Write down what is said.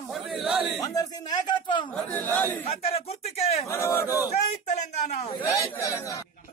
బందర్ సింగ్ నాయకత్వం, కత్తెర గుర్తుకే జై తెలంగాణ.